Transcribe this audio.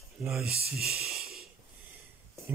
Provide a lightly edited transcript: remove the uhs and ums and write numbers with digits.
Là, ici.